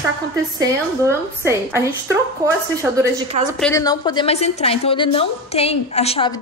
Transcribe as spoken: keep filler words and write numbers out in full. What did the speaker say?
Tá acontecendo, eu não sei. A gente trocou as fechaduras de casa pra ele não poder mais entrar. Então ele não tem a chave.